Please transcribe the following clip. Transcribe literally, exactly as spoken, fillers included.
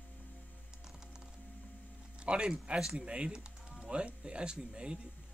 Oh, they actually made it? What? They actually made it?